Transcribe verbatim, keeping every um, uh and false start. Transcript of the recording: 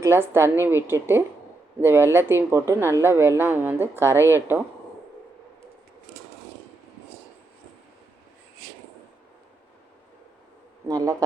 Class தண்ணி விட்டுட்டு இந்த வெல்லத்தையும் போட்டு நல்லா வெல்லம் வந்து கரையட்டும். நல்லா.